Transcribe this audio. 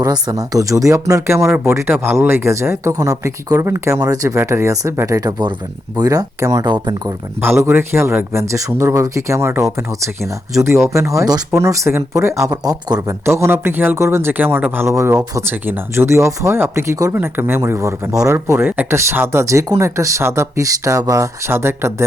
আছে না। তো যদি আপনার ক্যামেরার বডিটা ভালো লেগে যায় তখন আপনি কি করবেন, ক্যামেরার যে ব্যাটারি আছে ব্যাটারিটা ভরবেন, বইরা ক্যামেরাটা ওপেন করবেন। ভালো করে খেয়াল রাখবেন যে সুন্দরভাবে কি ক্যামেরাটা ওপেন হচ্ছে কিনা। যদি ওপেন হয় 10-15 সেকেন্ড পরে আবার অফ করবেন। তখন আপনি খেয়াল করবেন যে ক্যামেরাটা ভালোভাবে অফ হচ্ছে কিনা। যদি অফ হয় আপনি কি করবেন, একটা মেমোরি ভরবেন। ভরার পরে একটা সাদা, যে কোনো একটা সাদা পৃষ্ঠা বা সাদা একটা